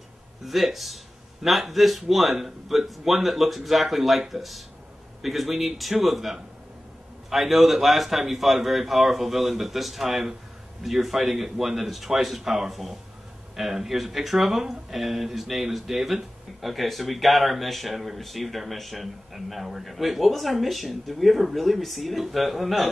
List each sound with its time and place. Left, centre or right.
0.5 s speech: centre